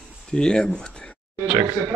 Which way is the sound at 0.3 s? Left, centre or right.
Centre.